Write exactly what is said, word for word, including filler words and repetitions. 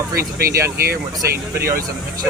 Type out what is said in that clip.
Friends have been down here and we've seen videos and pictures.